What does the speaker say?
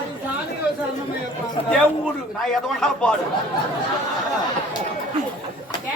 சாமி சரணமையப்பா. என் ஊரு, நான் எதை வேணாலும் பாடு.